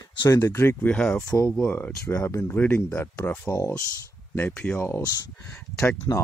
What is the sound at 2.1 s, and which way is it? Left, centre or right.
Speech, left.